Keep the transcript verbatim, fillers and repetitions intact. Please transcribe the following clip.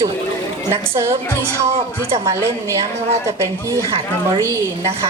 จุดนักเซิร์ฟที่ชอบที่จะมาเล่นเนี้ยไม่ว่าจะเป็นที่หาดเมมโมรี่นะคะ